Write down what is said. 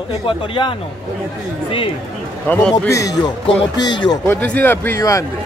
Ecuatoriano. Como pillo. Sí. Como pillo, como pillo. Pues tú sí eras pillo antes.